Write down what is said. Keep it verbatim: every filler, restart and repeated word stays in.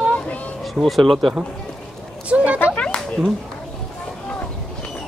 Es un ocelote, ajá. ¿Es un gato? Uh-huh.